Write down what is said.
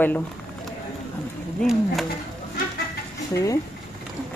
Abuelo. Lindo. Sí.